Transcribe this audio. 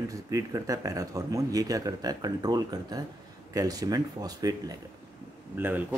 Secrete करता है? Parathormone. ये क्या करता है? कंट्रोल करता है calcium and phosphate level को।